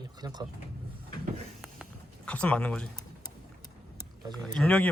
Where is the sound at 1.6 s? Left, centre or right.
Centre.